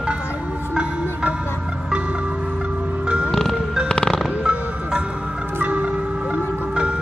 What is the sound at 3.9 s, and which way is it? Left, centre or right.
Music, left.